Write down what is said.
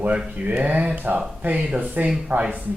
뭐 할 기회? 자, pay the same price.